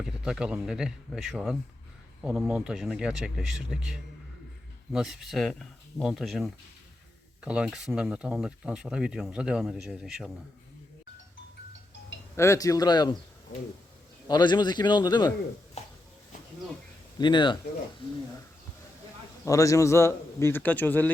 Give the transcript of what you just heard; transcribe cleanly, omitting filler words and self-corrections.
Paketi takalım dedi ve şu an onun montajını gerçekleştirdik. Nasipse montajın kalan kısımlarını da tamamladıktan sonra videomuza devam edeceğiz inşallah. Evet Yıldıray abim. Aracımız 2010'du değil mi? Linea. Aracımıza birkaç özellik